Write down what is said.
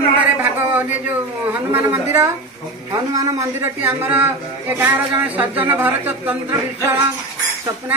ଭାଗ ଯୋଉ ହନୁମାନ ମନ୍ଦିର, ହନୁମାନ ମନ୍ଦିରଟି ଆମର ଏ ଗାଁର ଜଣେ ସଜ୍ଜନ ଭରତ ଚନ୍ଦ୍ର ବିଶ୍ୱାଳ ସ୍ୱପ୍ନା।